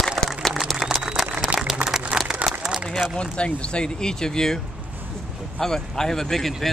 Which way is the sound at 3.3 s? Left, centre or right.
Left.